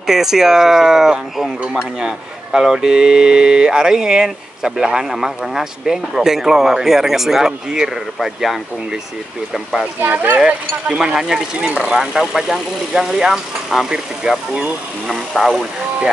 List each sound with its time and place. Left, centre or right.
0.0 s speech: centre
10.0 s speech: right
10.4 s speech: centre
15.0 s speech: centre